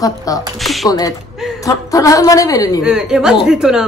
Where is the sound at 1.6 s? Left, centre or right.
Centre.